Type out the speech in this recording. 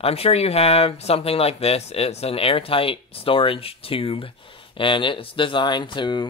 I'm sure you have something like this. It's an airtight storage tube, and it's designed to